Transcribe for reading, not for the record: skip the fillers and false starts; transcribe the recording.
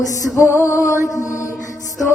Своїй.